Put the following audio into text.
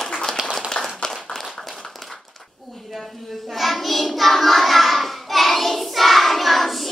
Úgy repültem, mint a madár, pedig szárnyam.